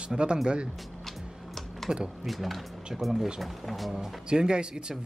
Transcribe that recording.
Natatanggal. Ano ba to? Wait lang. Check ko lang guys. Oh. So yun guys, it's a